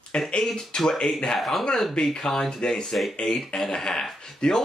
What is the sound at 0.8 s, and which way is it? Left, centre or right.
Speech, centre.